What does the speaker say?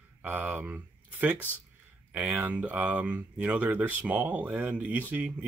fix. And you know, they're small and easy.